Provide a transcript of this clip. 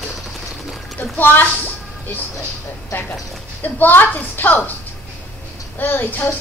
The boss is, back up. The boss is toast. Literally toast.